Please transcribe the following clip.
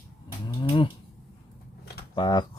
ปลา